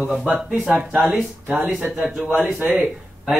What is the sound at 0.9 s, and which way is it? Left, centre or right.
Speech, right.